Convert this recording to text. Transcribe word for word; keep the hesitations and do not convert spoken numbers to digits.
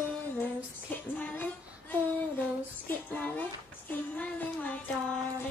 Skip my little, skip my little, my darling.